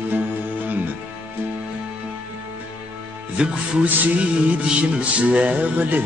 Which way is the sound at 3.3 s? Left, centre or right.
Right.